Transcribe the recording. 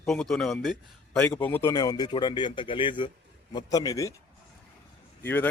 పొంగుతూనే ఉంది, పైకి పొంగుతూనే ఉంది. చూడండి ఎంత గలీజ్ మొత్తం ఇది. ఈ విధంగా.